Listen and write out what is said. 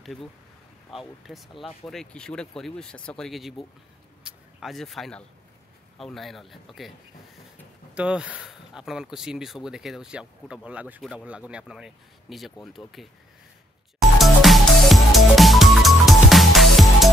ଉଠେଇବୁ ଆଉ ଉଠେଇ ସାରିଲା ପରେ କିଛି ଗୋଟେ କରିବୁ, ଶେଷ କରିକି ଯିବୁ। ଆଜି ଫାଇନାଲ୍, ଆଉ ନାଇଁ ନହେଲେ। ଓକେ, ତ ଆପଣମାନଙ୍କୁ ସିନ୍ ବି ସବୁ ଦେଖେଇ ଦେଉଛି, ଆଉ କେଉଁଟା ଭଲ ଲାଗୁଛି, କେଉଁଟା ଭଲ ଲାଗୁନି, ଆପଣମାନେ ନିଜେ କୁହନ୍ତୁ। ଓକେ।